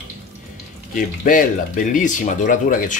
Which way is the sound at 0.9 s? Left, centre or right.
Left.